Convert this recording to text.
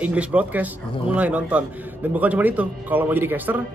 English broadcast, mulai nonton. Dan bukan cuma itu, kalau mau jadi caster.